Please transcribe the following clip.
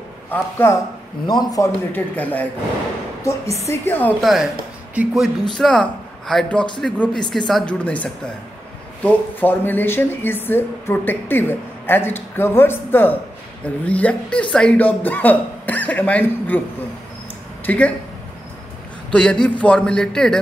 आपका non formulated कहलाएगा। तो इससे क्या होता है कि कोई दूसरा हाइड्रोक्सिलिक ग्रुप इसके साथ जुड़ नहीं सकता है। तो formylation is protective as it covers the reactive side of the amine group, ठीक है। तो यदि फॉर्मुलेटेड।